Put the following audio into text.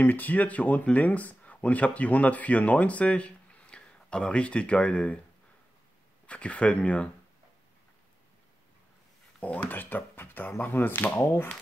Limitiert hier unten links und ich habe die 194, aber richtig geil, ey. Gefällt mir. Und da machen wir das mal auf.